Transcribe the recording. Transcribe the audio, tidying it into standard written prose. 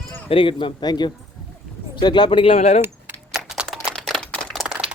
Very good ma'am, thank you sir. Clap பண்ணிக்கலாம் எல்லாரும்.